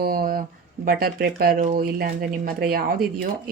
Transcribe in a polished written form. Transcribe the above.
Butter paper, ಇಲ್ಲಾಂದರೆ ನಿಮ್ಮ ಹತ್ರ ಯಾವುದಿದೆಯೋ.